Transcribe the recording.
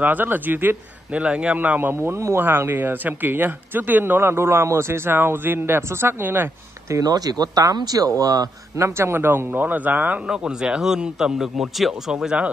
Giá rất là chi tiết nên là anh em nào mà muốn mua hàng thì xem kỹ nhá. Trước tiên đó là đô la MC sao zin đẹp xuất sắc như thế này thì nó chỉ có 8.500.000 đồng, đó là giá nó còn rẻ hơn tầm được 1 triệu so với giá ở.